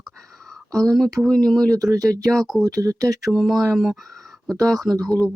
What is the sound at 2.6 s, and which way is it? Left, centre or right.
Speech, right.